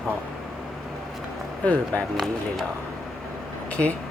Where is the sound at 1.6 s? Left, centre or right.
Left.